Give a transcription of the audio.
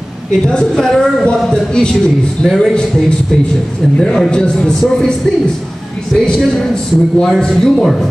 It doesn't matter what the issue is, marriage takes patience. And there are just the surface things. Patience requires humor.